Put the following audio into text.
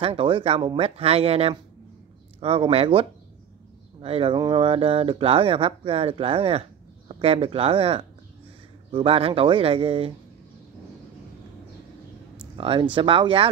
Tháng tuổi, cao 1m2 nha anh em. Con mẹ quýt. Đây là con đực lỡ nha, pháp đực lỡ nha, pháp kem đực lỡ nha. 13 tháng tuổi đây. Rồi mình sẽ báo giá.